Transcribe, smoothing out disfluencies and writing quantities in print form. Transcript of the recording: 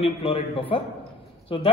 Chloride buffer. So that